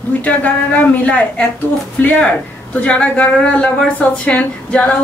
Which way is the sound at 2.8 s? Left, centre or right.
Centre.